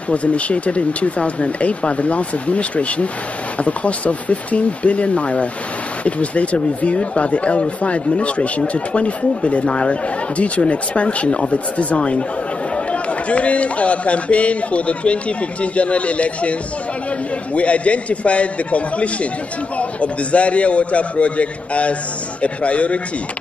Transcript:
Was initiated in 2008 by the last administration at the cost of 15 billion naira. It was later reviewed by the El Rufai administration to 24 billion naira due to an expansion of its design. During our campaign for the 2015 general elections, we identified the completion of the Zaria Water Project as a priority.